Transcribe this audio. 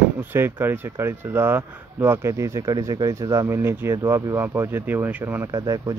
उसे कड़ी से कड़ी सज़ा, दुआ कहती है इसे कड़ी से कड़ी सज़ा मिलनी चाहिए। दुआ भी वहाँ पहुँच जाती है। वो शर्माना कहता है।